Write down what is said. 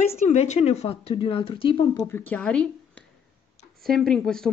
Questi invece ne ho fatto di un altro tipo, un po' più chiari, sempre in questo